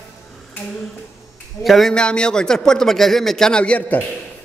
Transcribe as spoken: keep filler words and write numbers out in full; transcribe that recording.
Que a mí me da miedo con estas puertas porque a veces me quedan abiertas.